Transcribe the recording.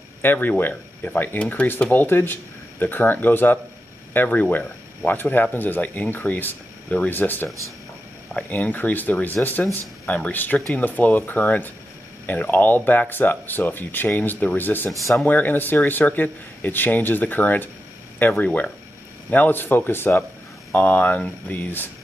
everywhere. If I increase the voltage, the current goes up everywhere. Watch what happens as I increase the resistance. I increase the resistance, I'm restricting the flow of current, and it all backs up. So if you change the resistance somewhere in a series circuit, it changes the current everywhere. Now let's focus up on these